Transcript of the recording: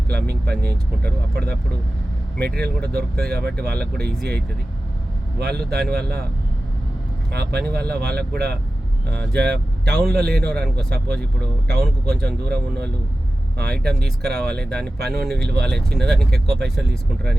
Plumbing పని చేయించుకుంటారు. అప్పటికప్పుడు మెటీరియల్ కూడా దొరుకుతుంది కాబట్టి వాళ్ళకు కూడా ఈజీ అవుతుంది. వాళ్ళు దానివల్ల ఆ పని వల్ల వాళ్ళకు కూడా టౌన్లో లేనివారు అనుకో, సపోజ్ ఇప్పుడు టౌన్కు కొంచెం దూరం ఉన్న వాళ్ళు ఆ ఐటెం తీసుకురావాలి, దాన్ని పని పిలవాలి, చిన్నదానికి ఎక్కువ పైసలు తీసుకుంటారని.